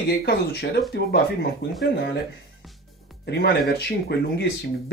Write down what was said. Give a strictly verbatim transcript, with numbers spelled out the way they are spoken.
Che cosa succede? Opti Pogba firma un quinquennale, rimane per cinque lunghissimi.